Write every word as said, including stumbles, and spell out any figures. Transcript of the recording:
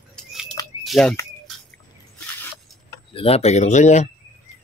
Yan. Yan na, pakita ko sa inyo.